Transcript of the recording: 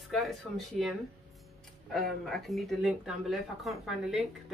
Skirt is from Shein. I can leave the link down below. If I can't find the link,